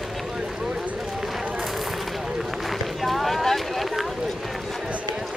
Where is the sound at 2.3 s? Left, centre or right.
Centre.